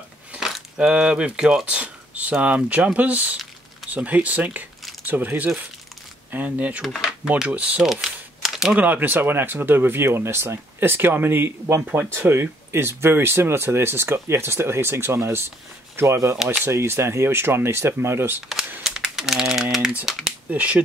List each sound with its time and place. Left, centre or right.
0.4 s speech: centre
6.8 s speech: centre
7.2 s speech: centre
7.8 s camera: centre
8.7 s speech: right
18.8 s speech: centre
20.4 s speech: centre